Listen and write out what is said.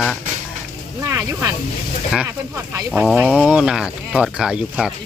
หน้ายุหัน ฮะ หน้าเพิ่นทอดขายอยู่ อ๋อหน้าทอดขายอยู่ภาค